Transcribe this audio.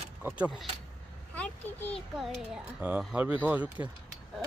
꽉 잡아. 할 거예요. 어, 할비 도와줄게.